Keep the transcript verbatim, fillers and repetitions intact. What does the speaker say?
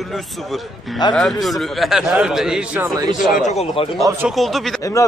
Üç sıfır. Her türlü, her türlü. İnşallah, inşallah. Çok oldu farkında Abi çok oldu bir de. Emre.